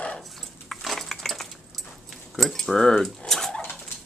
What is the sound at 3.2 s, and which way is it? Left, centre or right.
Dog, centre.